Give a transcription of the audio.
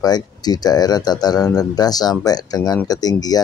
Baik di daerah dataran rendah sampai dengan ketinggian.